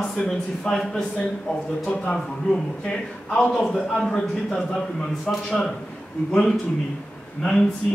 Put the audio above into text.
75% of the total volume, okay? Out of the 100 liters that we manufacture, we're going to need 90.